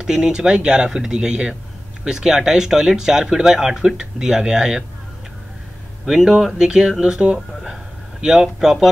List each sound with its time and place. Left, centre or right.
0.0 s speech: centre
6.0 s speech: centre
7.7 s a sound: centre